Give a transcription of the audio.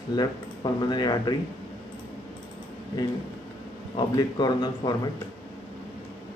Left pulmonary artery in oblique coronal format.